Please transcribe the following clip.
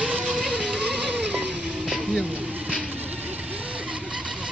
ये हुआ।